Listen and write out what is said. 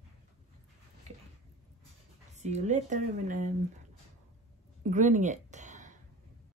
Okay. See you later when I'm grilling it.